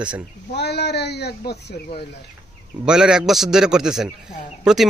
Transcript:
Broiler এই এক বছর ব্রয়লার। ব্রয়লার এক বছর ধরে করতেছেন। হ্যাঁ। প্রতি।